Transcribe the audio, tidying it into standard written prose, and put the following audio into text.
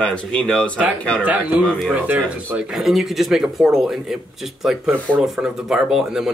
So he knows how to counteract the mummy at all times. Just like, and you could just make a portal and it just like put a portal in front of the fireball, and then when